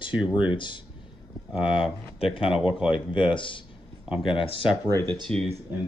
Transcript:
Two roots that kind of look like this. I'm going to separate the tooth and